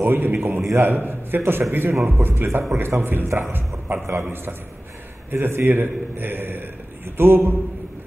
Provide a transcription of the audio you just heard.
Hoy en mi comunidad ciertos servicios no los puedes utilizar porque están filtrados por parte de la administración. Es decir, YouTube,